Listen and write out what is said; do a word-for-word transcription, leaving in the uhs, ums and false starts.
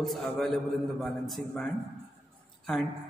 Available in the valency band and.